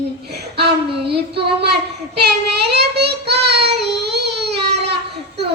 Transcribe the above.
আমি তোমার প্রেমের ভিখারি।